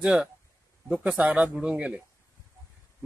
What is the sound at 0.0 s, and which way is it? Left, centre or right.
Speech, centre.